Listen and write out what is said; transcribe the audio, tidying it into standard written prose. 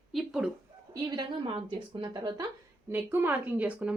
ఇప్పుడు ఈ విధంగా మార్క్ చేసుకున్న తర్వాత నెక్ మార్కింగ్ చేసుకున్నాం.